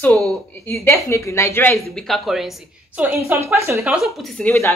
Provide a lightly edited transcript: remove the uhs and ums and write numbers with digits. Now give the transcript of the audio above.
So definitely Nigeria is the weaker currency. So in some questions, they can also put it in a way that